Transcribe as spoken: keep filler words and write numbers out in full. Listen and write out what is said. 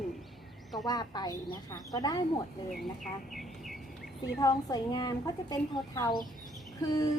ก็ว่าไปนะคะ ก็ได้หมดเลยนะคะ สีทองสวยงามเขาจะเป็นเทาๆ คือ